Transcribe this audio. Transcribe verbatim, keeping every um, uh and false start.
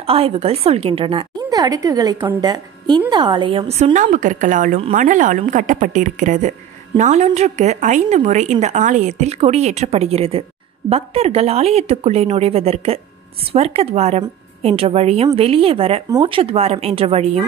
ஆய்வுகள் சொல்கின்றன. இந்த அடுக்குகளை கொண்ட இந்த ஆலயம் சுண்ணாம்பு கற்களாலும் மணலாலும் கட்டப்பட்டிருக்கிறது. நாளொன்றுக்கு ஐந்து முறை இந்த ஆலயத்தில் கொடியேற்றப்படுகிறது. பக்தர்கள் ஆலயத்துக்குள்ளே நுழைவதற்கு ஸ்வர்க்கத்வாரம் என்ற வழியும் வெளியே வர மோட்சத்வாரம் என்ற வழியும்.